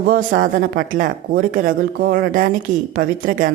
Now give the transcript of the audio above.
అనుభవ సాధన పట్ల కోరిక రగులుకోవడానికి పవిత్ర.